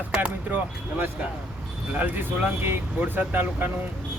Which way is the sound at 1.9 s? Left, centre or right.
Right.